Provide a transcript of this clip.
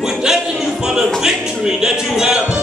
We're thanking you for the victory that you have.